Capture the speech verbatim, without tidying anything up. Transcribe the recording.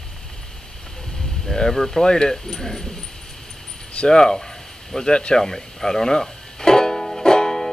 Never played it. So, what does that tell me? I don't know.